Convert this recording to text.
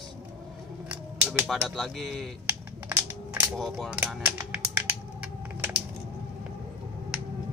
Lebih padat lagi pohon-pohonannya.